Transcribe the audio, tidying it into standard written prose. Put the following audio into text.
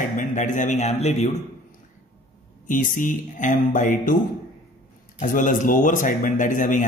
Sideband that is having amplitude ECM by 2, as well as lower sideband that is having